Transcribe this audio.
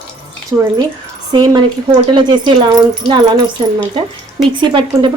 చూడండి, సేమ్ మనకి హోటల్లో చేస్తే ఎలా ఉంటుందో అలానే వస్తుంది అనమాట. మిక్సీ పట్టుకునేటప్పుడు.